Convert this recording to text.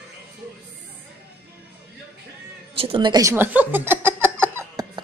ちょっとお願いします。